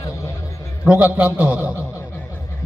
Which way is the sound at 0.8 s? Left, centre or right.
Centre.